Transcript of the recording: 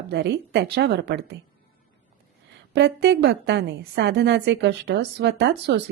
जबाबदारी त्याच्यावर पडते. प्रत्येक भक्ताने साधनाचे कष्ट स्वतःच सोसले.